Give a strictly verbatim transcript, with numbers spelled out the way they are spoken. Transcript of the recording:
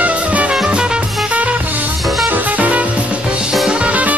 (no speech)